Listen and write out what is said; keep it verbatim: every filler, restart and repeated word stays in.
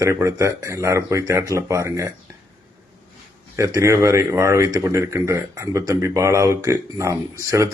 திரைப்படத்தை எல்லாரும் போய் தேட்டரில் பாருங்கள். எத்தனையோ பேரை வாழ வைத்துக் கொண்டிருக்கின்ற அன்பு தம்பி பாலாவுக்கு நாம் செலுத்த.